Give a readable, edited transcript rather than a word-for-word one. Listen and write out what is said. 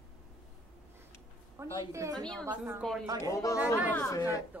ポニーテールのおばさん。オーバーオールの女性。